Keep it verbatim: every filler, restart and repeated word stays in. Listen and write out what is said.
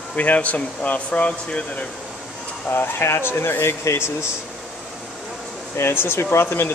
We have some uh, frogs here that are uh, hatched in their egg cases. And since we brought them into